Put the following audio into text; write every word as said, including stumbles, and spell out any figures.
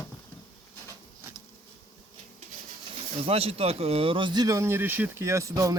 Значить так, е, розділені решітки я сюди.